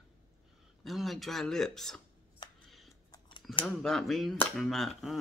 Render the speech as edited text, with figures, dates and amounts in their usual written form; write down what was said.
I don't like dry lips. Something about me and my.